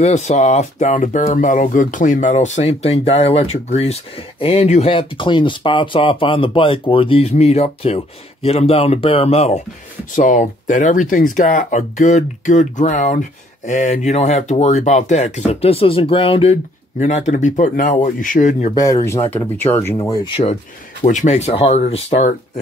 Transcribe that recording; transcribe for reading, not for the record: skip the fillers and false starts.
This off down to bare metal, good clean metal, same thing, dielectric grease, and you have to clean the spots off on the bike where these meet up to. Get them down to bare metal so that everything's got a good, good ground, and you don't have to worry about that, because if this isn't grounded, you're not going to be putting out what you should, and your battery's not going to be charging the way it should, which makes it harder to start.